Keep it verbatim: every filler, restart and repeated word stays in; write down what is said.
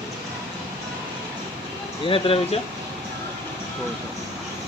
ഇതിനെത്ര ചോദിച്ചാ?